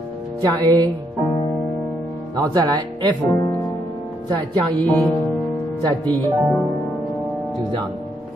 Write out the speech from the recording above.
降 A，然后再来 F，再降 E，再 D，就是这样。